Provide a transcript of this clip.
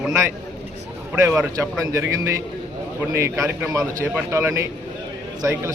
ఉన్నాయి. ఇప్పుడే వారు చెప్పడం జరిగింది, కొన్ని కార్యక్రమాలు చేపట్టాలని, సైకిల్.